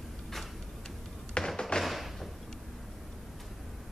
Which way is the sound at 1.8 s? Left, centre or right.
Centre.